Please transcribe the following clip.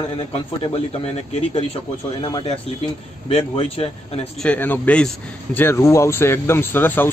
એને કમ્ફર્ટેબલી તમે એને કેરી કરી શકો છો, એના માટે આ સ્લીપિંગ બેગ હોય છે. અને છે એનો બેઝ જે રૂ આવશે એકદમ સરસ આવશે.